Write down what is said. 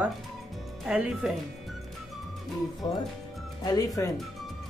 Elephant. E for elephant.